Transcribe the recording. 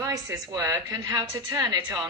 Devices work and how to turn it on.